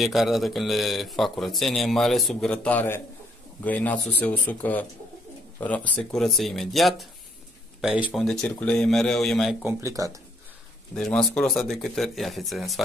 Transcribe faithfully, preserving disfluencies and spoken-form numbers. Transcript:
Fiecare dată când le fac curățenie, mai ales sub grătare, găinațul se usucă, se curăță imediat. Pe aici, pe unde circulă ei mereu, e mai complicat. Deci masculul ăsta de câte ori... Ia fiți atenți.